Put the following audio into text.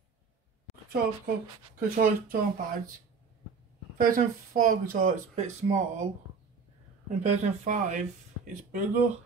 Control joypads. PlayStation 4 controller is a bit small, and PlayStation 5 is bigger.